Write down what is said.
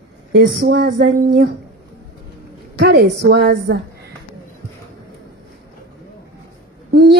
Eswaza nnyo, kale eswaza.